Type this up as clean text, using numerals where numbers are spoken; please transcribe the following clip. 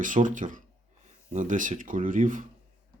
Сортер на 10 кольорів.